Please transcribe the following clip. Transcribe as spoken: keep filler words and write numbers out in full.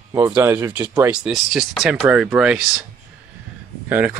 What we've done is we've just braced this, just a temporary brace going across.